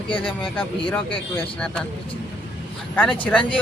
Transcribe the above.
వేసే మేకప్ హీరోకే ఎక్కువ వేసినట్టు అనిపించింది. కానీ చిరంజీవి.